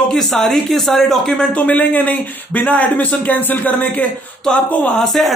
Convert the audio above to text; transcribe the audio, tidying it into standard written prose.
क्योंकि सारी के सारे डॉक्यूमेंट तो मिलेंगे नहीं बिना एडमिशन कैंसिल करने के, तो आपको वहां से।